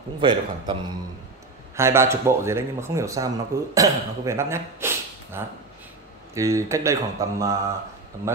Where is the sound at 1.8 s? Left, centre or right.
Centre.